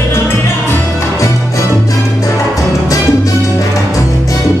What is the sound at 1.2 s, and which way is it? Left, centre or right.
Music, left.